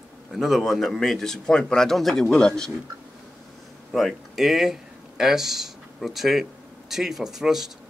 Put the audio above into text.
Another one that may disappoint, but I don't think it will actually. Right, A, S, rotate, T for thrust.